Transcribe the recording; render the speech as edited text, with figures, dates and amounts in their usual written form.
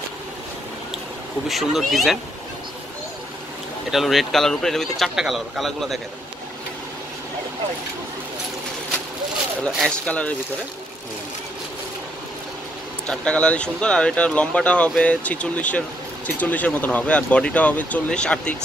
খুবই সুন্দর ডিজাইন। এটা হলো রেড কালার উপরে, এটার ভিতরে চারটা কালার হবে, কালারগুলো দেখাই দেন। এটা হলো অ্যাশ কালারের ভিতরে, চারটা কালারই সুন্দর। আর এটা লম্বাটা হবে 46-এর মতন হবে, আর বডিটা হবে 40, 38।